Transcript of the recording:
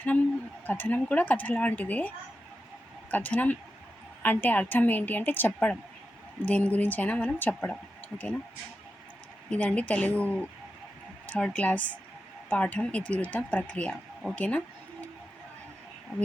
కథనం కూడా కథ లాంటిదే. కథనం అంటే అర్థం ఏంటి అంటే చెప్పడం, దేని గురించి అయినా మనం చెప్పడం. ఓకేనా? ఇదండి తెలుగు థర్డ్ క్లాస్ పాఠం ఇతివృత్తం ప్రక్రియ. ఓకేనా?